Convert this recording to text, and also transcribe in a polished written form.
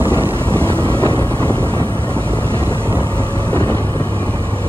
(no speech)